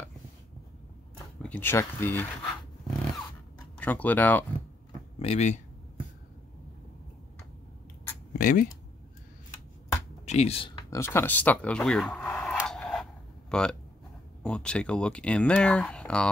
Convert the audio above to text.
We can check the trunk lid out. Maybe. Maybe? Jeez, that was kind of stuck. That was weird. But we'll take a look in there.